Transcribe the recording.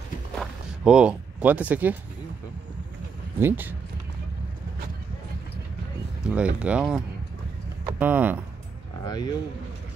Ô, quanto é esse aqui? 20? Legal, né? Ah. Aí eu.